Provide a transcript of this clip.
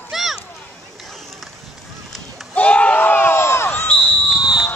Go!